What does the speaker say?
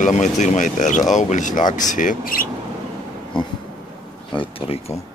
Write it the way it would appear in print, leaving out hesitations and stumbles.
لما يطير ما يتأذى، أو بالعكس هيك. هاي الطريقة.